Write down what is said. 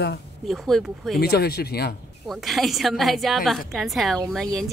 你会不会？有没有教学视频啊？我看一下卖家吧。刚才我们研究。